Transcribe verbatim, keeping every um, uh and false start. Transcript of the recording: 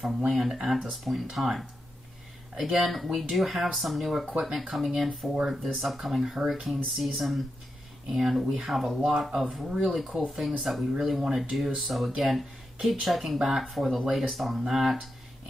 From land at this point in time. Again, we do have some new equipment coming in for this upcoming hurricane season, and we have a lot of really cool things that we really want to do. So again, keep checking back for the latest on that.